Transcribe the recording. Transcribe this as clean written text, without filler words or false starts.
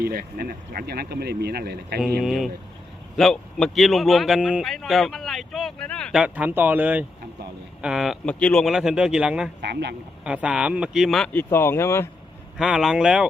เลยนั่นน่ะหลังจากนั้นก็ไม่ได้มีนั่นเลยใช้นี่อย่างเดียวเลย แล้วเมื่อกี้รวมๆกันก็ มันไหลโจกเลยนะ จะทำต่อเลย ทำต่อเลย เมื่อกี้รวมกันแล้วเทนเดอร์กี่ลังนะ สามลังครับ สามเมื่อกี้มะอีกสองใช่ไหมห้าลังแล้ว